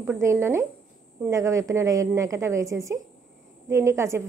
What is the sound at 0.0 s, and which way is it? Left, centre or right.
Speech, centre.